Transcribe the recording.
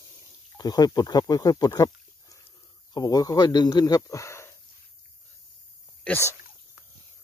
ค่อยๆปลดครับค่อยๆปลดครับ เขาบอกว่าค่อยๆดึงขึ้นครับ Yes.